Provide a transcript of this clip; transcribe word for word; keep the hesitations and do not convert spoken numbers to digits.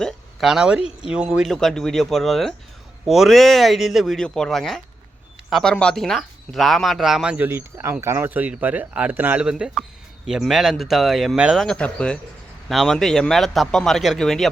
கணவர் இவங்க வீட்டில் உட்காந்துட்டு வீடியோ போடுறாரு. ஒரே ஐடியில் தான் வீடியோ போடுறாங்க. அப்புறம் பார்த்தீங்கன்னா ட்ராமா ட்ராமான்னு சொல்லிட்டு அவங்க கணவர் சொல்லியிருப்பார். அடுத்த நாள் வந்து என் மேலே அந்த த என் மேலே தாங்க தப்பு, நான் வந்து என் மேலே தப்பை மறைக்கிறதுக்கு வேண்டி.